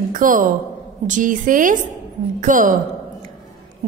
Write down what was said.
G. G says G.